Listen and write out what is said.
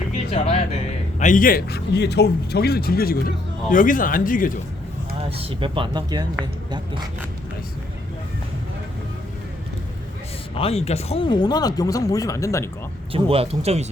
즐길 줄 알아야 돼. 아, 이게 저기서 즐겨지거든? 어. 여기서는 안 즐겨져. 아씨, 몇 번 안 남긴 했는데 내가 할게. 나이스. 아니, 그러니까 성모나나 영상 보여주면 안 된다니까. 지금 뭐야, 동점이지?